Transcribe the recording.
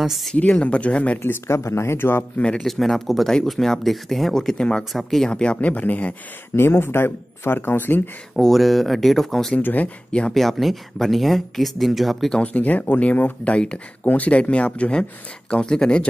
Serial number जो है merit list का भरना है, जो आप मेरिट लिस्ट मैंने आपको बताई उसमें आप देख सकते हैं, और कितने मार्क्स आपके यहाँ पे आपने भरने हैं। Name of diet for counselling और date of counselling जो है यहाँ पे आपने भरनी है, किस दिन जो है आपकी काउंसलिंग है, और name of diet, कौन सी डाइट में आप जो है काउंसलिंग करने।